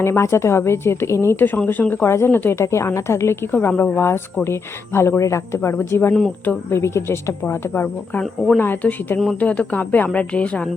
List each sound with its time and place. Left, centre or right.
0.0 s a woman's voice: left; by 10.7 s centre